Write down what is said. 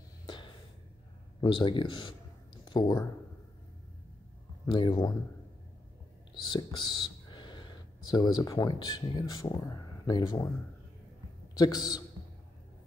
What does that give? 4, negative 1, 6. So as a point, you get 4, negative 1, 6.